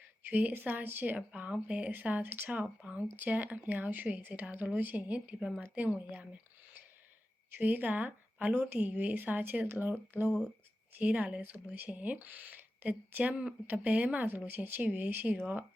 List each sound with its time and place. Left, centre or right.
0.3 s a woman's voice: right
1.3 s a woman's voice: centre
1.9 s a woman's voice: right
7.6 s a woman's voice: right
10.9 s a woman's voice: right
14.3 s speech: right